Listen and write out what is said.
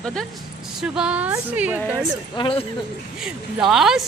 ಹಬ್ಬದ ಶುಭಾಶಯಗಳು. ಲಾಸ್ಟ್.